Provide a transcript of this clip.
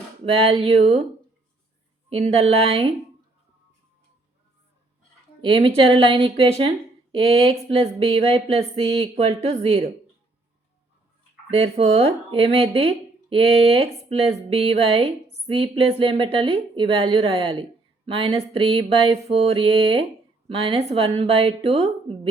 Value in the line. ఏమిచ్చారు line equation? Ax plus by plus c equal to 0. Therefore ఏమైంది? AX plus by, C ప్లేస్లో ఏం పెట్టాలి? ఈ value రాయాలి. Minus 3 by 4 a minus 1 by 2 b.